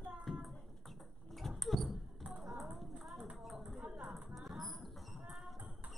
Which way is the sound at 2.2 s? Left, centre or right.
Centre.